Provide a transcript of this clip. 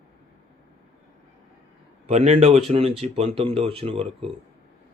12వ వచనం నుంచి 19వ వచనం వరకు.